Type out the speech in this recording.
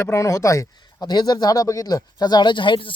प्रमाणात होत आहे. आता हे जर झाडं बघितलं, त्या झाडाची हाईट.